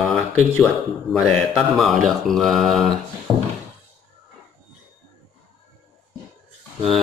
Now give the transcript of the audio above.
Kích chuột mà để tắt mở được.